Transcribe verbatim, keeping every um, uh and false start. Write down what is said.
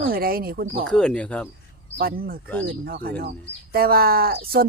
มื้อใดนี่คุณพ่อ เมื่อคืนเนี่ยครับ ฝันมื้อคืนเนาะค่ะเนาะแต่ว่าส่วน